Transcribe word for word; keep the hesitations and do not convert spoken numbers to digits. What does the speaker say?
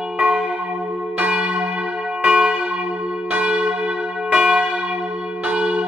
(no speech)